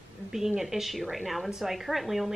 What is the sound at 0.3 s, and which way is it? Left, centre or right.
A woman's voice, centre.